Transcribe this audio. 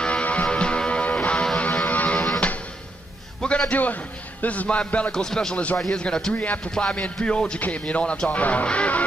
We're gonna do a, this is my umbilical specialist right here. He's gonna 3-amplify me and 3-educate me, you know what I'm talking about.